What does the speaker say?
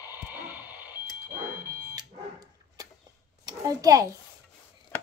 Okay.